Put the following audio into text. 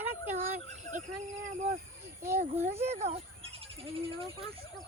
রাখতে হয়। এখানে আবার ঘষে দাও। কষ্ট।